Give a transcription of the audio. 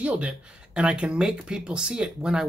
it, and I can make people see it when I